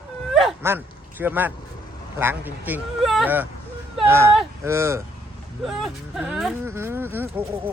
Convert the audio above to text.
มั่น เชื่อมั่น ขลังจริงๆ เออ โอ้ โอ้ โอ้